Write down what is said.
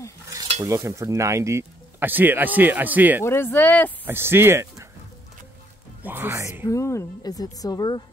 We're looking for 90. I see it, I see it, I see it. What is this? I see it. It's a spoon. Is it silver?